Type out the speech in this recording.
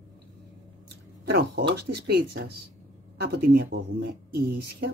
Τροχός της πίτσας. Από τη μία κόβουμε ίσια.